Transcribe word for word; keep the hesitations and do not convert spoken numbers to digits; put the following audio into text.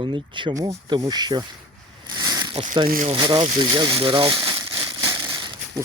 Чому? Тому що останнього разу я збирав у